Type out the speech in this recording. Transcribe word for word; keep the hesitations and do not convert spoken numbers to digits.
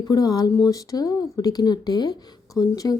ఇప్పుడు ఆల్మోస్ట్ ఉడికినట్టే. కొంచెం.